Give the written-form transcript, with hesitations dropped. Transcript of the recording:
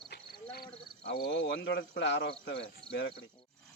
ಅವು ಒಂದ್ ಹೊಡೆದ್ ಕೂಡ ಆರು ಹೋಗ್ತವೆ ಬೇರೆ ಕಡೆ.